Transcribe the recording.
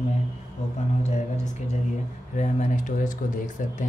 में ओपन हो जाएगा, जिसके ज़रिए RAM and storage को देख सकते हैं।